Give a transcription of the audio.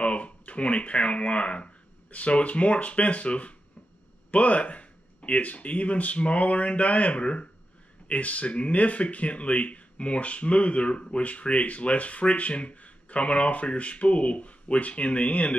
of 20-pound line. So it's more expensive, but it's even smaller in diameter. It's significantly more smoother, which creates less friction coming off of your spool, which in the end